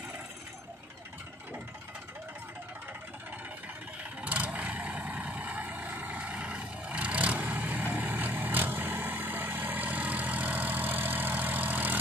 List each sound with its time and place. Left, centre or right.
4.2 s vehicle: centre